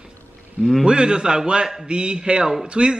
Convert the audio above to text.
We were just like, what the hell? Tweezy.